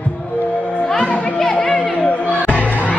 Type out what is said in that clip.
We can't hear you.